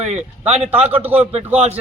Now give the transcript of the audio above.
దాన్ని తాకట్టుకో పెట్టుకోవాల్సిన.